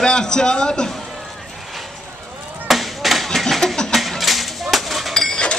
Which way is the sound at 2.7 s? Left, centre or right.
Centre.